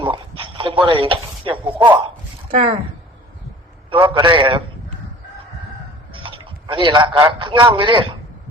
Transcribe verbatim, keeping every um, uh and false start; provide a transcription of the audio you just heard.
จะบ่ได้เกี่ยวผูกข้อ ค่ะ แต่ว่าก็ได้ อันนี้ละก็คืองามอยู่เดิ